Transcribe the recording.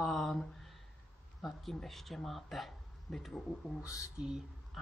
Nad tím ještě máte bitvu u Ústí.